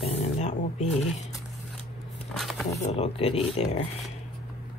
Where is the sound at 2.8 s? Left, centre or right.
Left.